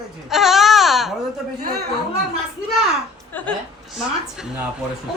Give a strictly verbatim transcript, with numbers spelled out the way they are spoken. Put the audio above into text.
হ্যাঁ। মাছ নিবা? মাছ না, পরে।